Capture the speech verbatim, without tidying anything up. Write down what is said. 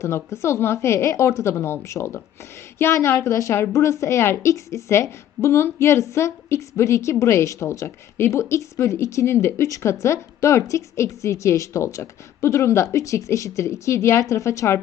Noktası. O zaman F E orta taban olmuş oldu. Yani arkadaşlar burası eğer x ise bunun yarısı x bölü iki buraya eşit olacak. Ve bu x bölü ikinin de üç katı dört x eksi ikiye eşit olacak. Bu durumda üç x eşittir ikiyi diğer tarafa çarp.